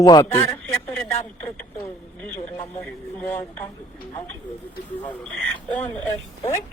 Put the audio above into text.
Зараз я передам трубку дежурному. Вот. Он.